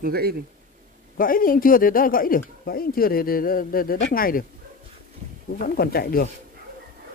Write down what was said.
Nó gãy thì. Gãy thì cũng chưa thể gãy được, gãy cũng chưa thể đắp ngay được. Cũng vẫn còn chạy được.